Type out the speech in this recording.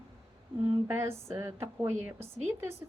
Без такої освіти.